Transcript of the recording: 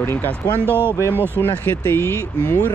Brincas. Cuando vemos una GTI, muy